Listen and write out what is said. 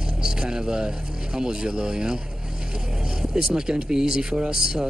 It's kind of humbles you a little, you know? It's not going to be easy for us.